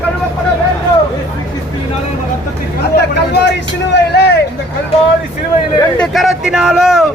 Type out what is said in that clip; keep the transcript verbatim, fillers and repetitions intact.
கழுவப்பட வேண்டும். அந்த கல்வாரி சிலுவையிலே அந்த கல்வாரி சிலுவையிலே ரெண்டு கரத்தினாலும்.